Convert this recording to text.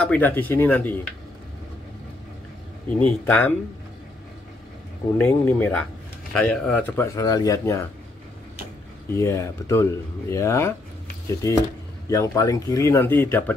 Pindah di sini nanti. Ini hitam, kuning, ini merah. Saya coba saya lihatnya. Iya, betul ya. Jadi yang paling kiri nanti dapat.